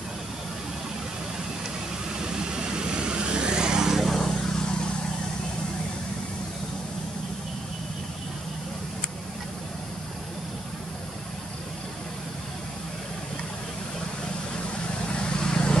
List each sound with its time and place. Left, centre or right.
2.2 s vehicle: centre
4.0 s vehicle: centre
15.1 s vehicle: left